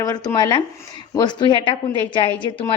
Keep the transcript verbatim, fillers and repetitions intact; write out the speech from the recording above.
तुम्हाला वस्तू ह्या टाकून द्यायच्या आहे, जे तुम्हाला.